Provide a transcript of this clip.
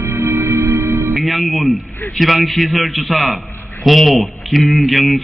양양군 지방시설주사 고 김경수.